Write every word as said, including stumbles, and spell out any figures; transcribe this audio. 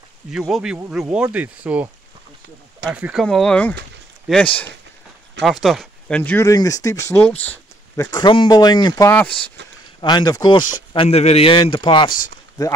You will be rewarded. So if you come along, yes, after enduring the steep slopes, the crumbling paths, and of course in the very end the paths that